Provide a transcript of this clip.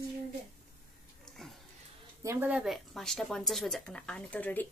ᱧᱮᱞ ᱠᱟᱫᱟ ᱯᱮ, 5:50 ᱵᱟᱡᱟᱜ ᱠᱟᱱᱟ ᱟᱨ ᱱᱤᱛᱚᱜ ᱨᱮᱰᱤ᱾